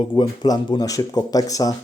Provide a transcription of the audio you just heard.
Ogółem plan był na szybko Peksa.